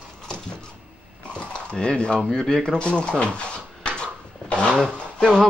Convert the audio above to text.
Nee, die oude muur die ik er ook al op staan. Ja, we gaan.